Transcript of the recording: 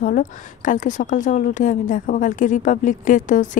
চলো কালকে সকাল সকাল উঠে আমি দেখাবো। কালকে রিপাবলিক ডে, তো।